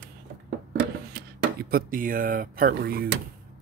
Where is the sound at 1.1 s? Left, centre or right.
Right.